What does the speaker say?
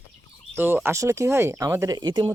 তো আসলে কি হয়, আমাদের ইতিমধ্যে।